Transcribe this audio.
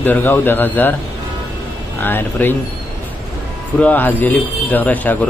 দরগাও দেখা যার। আর এরপরে পুরা হাজি আলী দেখরা সাগর।